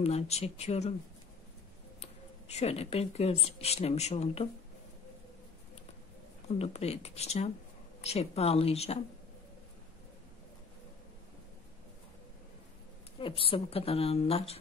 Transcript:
Çekiyorum. Şöyle bir göz işlemiş oldum. Bunu da buraya dikeceğim. Bağlayacağım. Hepsi bu kadar hanımlar.